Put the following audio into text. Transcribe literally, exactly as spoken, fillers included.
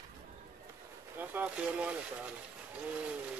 Yɛahyɛ aseɛ no ane saa no. Mm.